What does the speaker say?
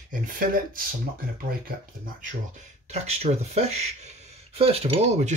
In fillets. I'm not going to break up the natural texture of the fish. First of all, we're just